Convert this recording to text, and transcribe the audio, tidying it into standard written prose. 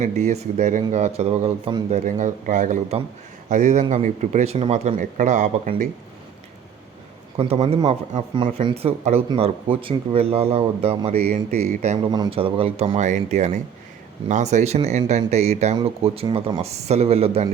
డిఎస్సికి ధైర్యంగా చదవగలుగుతాం, ధైర్యంగా రాయగలుగుతాం. అదేవిధంగా మీ ప్రిపరేషన్ మాత్రం ఎక్కడా ఆపకండి. కొంతమంది మన ఫ్రెండ్స్ అడుగుతున్నారు, కోచింగ్కి వెళ్ళాలా వద్దా, మరి ఏంటి ఈ టైంలో మనం చదవగలుగుతామా ఏంటి అని. నా సజెషన్ ఏంటంటే ఈ టైంలో కోచింగ్ మాత్రం అస్సలు వెళ్ళొద్దండి.